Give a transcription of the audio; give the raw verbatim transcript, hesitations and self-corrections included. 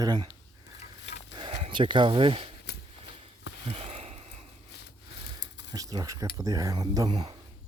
Teren ciekawy. Już troszkę podjechałem od domu.